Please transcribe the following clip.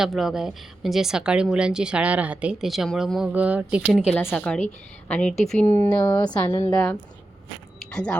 Blog आहे. म्हणजे सकाळी मुलांची शाळा राहते, त्याच्यामुळं मग टिफिन केला सकाळी आणि टिफिन सानंदला आज.